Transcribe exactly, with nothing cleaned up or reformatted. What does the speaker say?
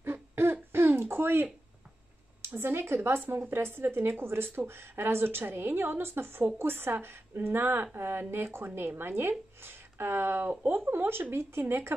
Koji za neke od vas mogu predstavljati neku vrstu razočarenja, odnosno fokusa na neko nemanje. Ovo može biti neka